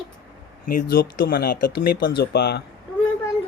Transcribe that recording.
मी झोपतो म्हणा आता, तुम्ही पण झोपा. तुम्ही पण.